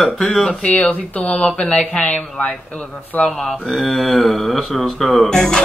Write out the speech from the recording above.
Pills? The pills. He threw them up and they came like it was in slow-mo. Yeah, that shit was cool.